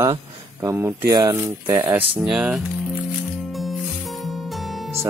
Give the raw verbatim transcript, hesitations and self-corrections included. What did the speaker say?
Kemudian T S-nya.